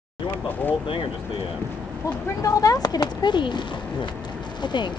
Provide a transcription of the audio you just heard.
You want the whole thing or just the end? Well, bring the whole basket. It's pretty. Yeah. I think.